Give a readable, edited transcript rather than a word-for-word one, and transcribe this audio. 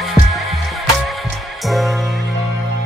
(no speech)